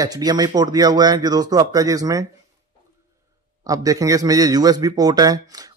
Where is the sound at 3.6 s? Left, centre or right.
Centre.